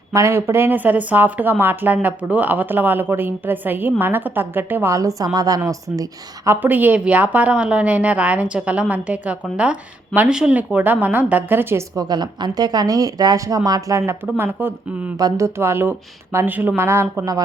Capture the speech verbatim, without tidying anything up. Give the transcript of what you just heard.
మనం ఎప్పుడైనా సరే సాఫ్ట్గా మాట్లాడినప్పుడు అవతల వాళ్ళు కూడా ఇంప్రెస్ అయ్యి మనకు తగ్గట్టే వాళ్ళు సమాధానం వస్తుంది. అప్పుడు ఏ వ్యాపారంలోనైనా రాణించగలం. అంతేకాకుండా మనుషుల్ని కూడా మనం దగ్గర చేసుకోగలం. అంతేకాని ర్యాష్గా మాట్లాడినప్పుడు మనకు బంధుత్వాలు, మనుషులు మన అనుకున్న వాళ్ళు.